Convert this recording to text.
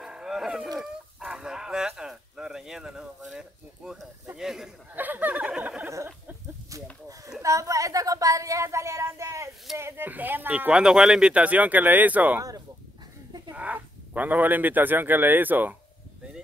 No, rellena, no, compadre. Pupusa, rellena. No, pues estos compadres ya salieron de tema. ¿Y cuándo fue la invitación que le hizo? ¿Cuándo fue la invitación que le hizo?